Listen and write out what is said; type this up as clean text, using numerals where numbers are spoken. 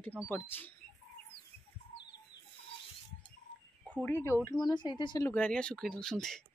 ଏଠି କ'ଣ ପଡ଼ିଛି। ଖୁଡ଼ି ଯୋଉଠି ମନେ ସେଇଠି ସେ ଲୁଗା ହେରିକା ଶୁଖେଇ ଦଉଛନ୍ତି।